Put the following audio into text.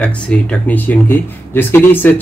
X ray technician की, जिसके लिए